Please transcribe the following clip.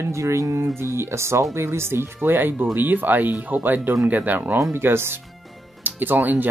During the Assault Daily Stageplay, I believe. I hope I don't get that wrong because it's all in